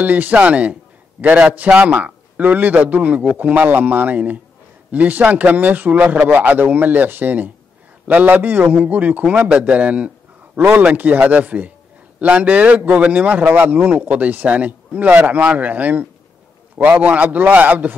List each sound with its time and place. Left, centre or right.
0.0 s a man's voice: right